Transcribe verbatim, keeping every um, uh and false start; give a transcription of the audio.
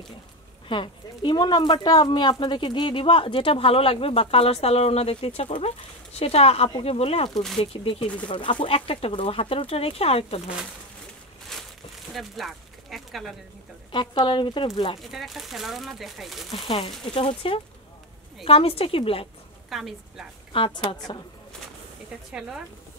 হ্যাঁ, ইমো নাম্বারটা আমি আপনাদেরকে দিয়ে দিব, যেটা ভালো লাগবে বা কালার সালার ওনা দেখতে ইচ্ছা করবে সেটা আপুকে বলে আপু দেখিয়ে দেখিয়ে দিতে পারবে। আপু একটা একটা করে হাতের ওটা রেখে আরেকটা ধরেন। এটা ব্ল্যাক, এক কালারের ভিতরে, এক কালারের ভিতরে ব্ল্যাক। এটার একটা সেলার ওনা দেখাই দিই। হ্যাঁ, এটা হচ্ছে কামিজটা কি ব্ল্যাক? কামিজ ব্ল্যাক। আচ্ছা আচ্ছা, এটা সেলোয়ার।